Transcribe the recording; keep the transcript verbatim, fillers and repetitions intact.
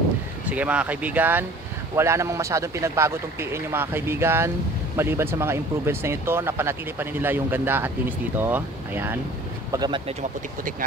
Sige mga kaibigan, wala namang masyadong pinagbago itong P N U mga kaibigan. Maliban sa mga improvements na ito, napanatili pa rin nila yung ganda at linis dito. Ayan. Bagamat medyo maputik-putik nga.